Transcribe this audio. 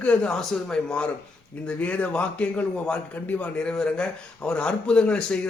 அது ஆசீர்வாதமாய் மாறும். இந்த வேத வாக்கியங்கள் உங்க வாழ்க்கை கண்டிப்பாக நிறைவேறுங்க. அவர் அற்புதங்களை செய்கிற.